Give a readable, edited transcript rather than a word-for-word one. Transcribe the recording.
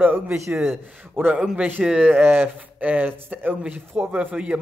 Oder irgendwelche Vorwürfe hier.